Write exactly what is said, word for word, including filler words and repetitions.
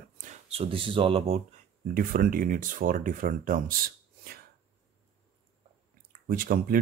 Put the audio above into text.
So this is all about different units for different terms, which complete.